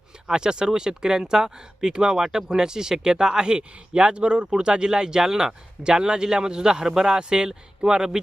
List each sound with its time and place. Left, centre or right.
0.3 s speech: right